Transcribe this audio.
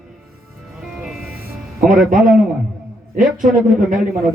અમારે બાલાણુમાં 101 રૂપિયા મેલડીમાં.